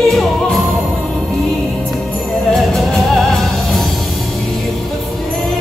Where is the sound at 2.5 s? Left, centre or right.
Centre.